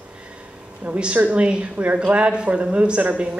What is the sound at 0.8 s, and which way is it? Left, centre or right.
A woman's voice, right.